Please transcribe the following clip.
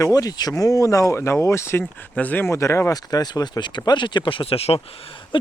Теорій, чому на осінь, на зиму дерева скидають свої листочки. Перше, типу, що це, що, ну,